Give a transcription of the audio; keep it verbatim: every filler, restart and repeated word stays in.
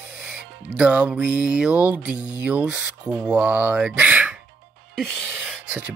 The Real Deal Squad. Such a